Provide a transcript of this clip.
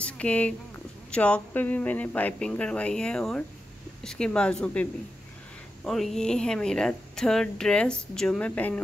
इसके चौक पे भी मैंने पाइपिंग करवाई है और इसके बाजू पे भी। और ये है मेरा थर्ड ड्रेस जो मैं पहनूँ।